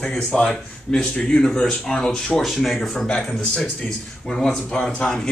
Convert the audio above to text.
Think it's like Mr. Universe Arnold Schwarzenegger from back in the 60s, when once upon a time he